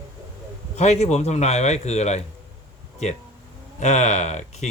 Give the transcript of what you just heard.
ไพ่ที่ผมทำนายไว้คืออะไร7 คิง